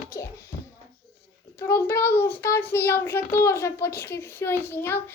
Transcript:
Про Бравл Старс я вже тоже почти все зняв.